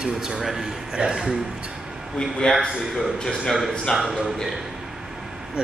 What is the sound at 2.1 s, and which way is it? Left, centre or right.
Speech, centre.